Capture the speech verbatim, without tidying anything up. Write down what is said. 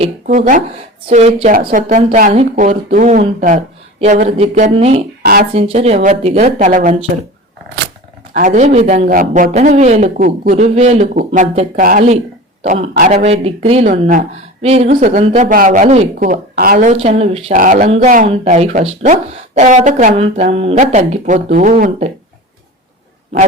ఎక్కువగా స్వేచ్ఛ, స్వతంత్రాన్ని కోరుతూ ఉంటారు. ఎవరి దగ్గరని ఆశించరు, ఎవరి దగ్గర తల వంచరు. అదేవిధంగా బొటన వేలుకు గురువేలుకు మధ్య ఖాళీ అరవై డిగ్రీలున్న వీరికి స్వతంత్ర భావాలు ఎక్కువ, ఆలోచనలు విశాలంగా ఉంటాయి ఫస్ట్లో, తర్వాత క్రమం క్రమంగా తగ్గిపోతూ ఉంటాయి.